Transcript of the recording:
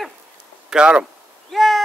Got him. Yay!